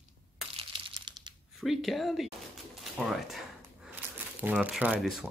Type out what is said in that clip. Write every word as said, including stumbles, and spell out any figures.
Free candy! Alright, I'm gonna try this one.